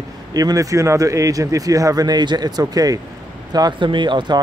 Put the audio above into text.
Even if you're another agent, if you have an agent, it's okay. Talk to me, I'll talk.